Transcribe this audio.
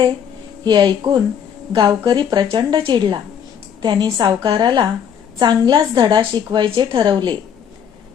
हे ऐकून गावकरी प्रचंड चिडला. त्याने सावकाराला चांगलाच धडा शिकवायचे ठरवले.